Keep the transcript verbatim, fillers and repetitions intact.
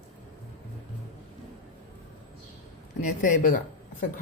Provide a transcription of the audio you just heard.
आणि असं आहे बघा, असं.